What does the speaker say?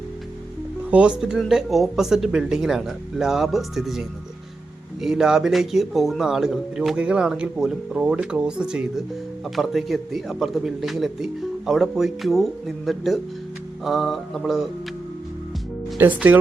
ഹോസ്പിറ്റലിൻ്റെ opposite ബിൽഡിങ്ങിലാണ് lab സ്ഥിതി ചെയ്യുന്നത്. ഈ ലാബിലേക്ക് പോകുന്ന ആളുകൾ രോഗികളാണെങ്കിൽ പോലും റോഡ് ക്രോസ് ചെയ്ത് അപ്പുറത്തേക്ക് എത്തി, അപ്പുറത്തെ ബിൽഡിങ്ങിലെത്തി അവിടെ പോയി ക്യൂ നിന്നിട്ട് നമ്മൾ ടെസ്റ്റുകൾ.